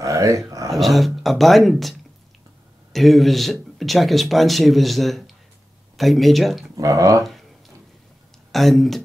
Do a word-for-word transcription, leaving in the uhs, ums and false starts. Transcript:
Aye. Uh-huh. It was a, a band who was, Jack Espansi was the pipe major. Uh-huh. And